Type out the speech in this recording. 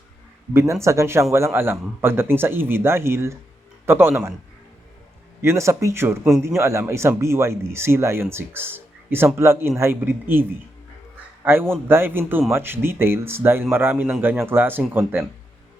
Binansagan siyang walang alam pagdating sa EV dahil totoo naman. Yun na sa picture, kung hindi nyo alam, ay isang BYD Sealion 6, isang plug-in hybrid EV. I won't dive into much details dahil marami ng ganyang klaseng content.